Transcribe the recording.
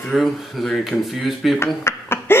Through? Is it going to confuse people?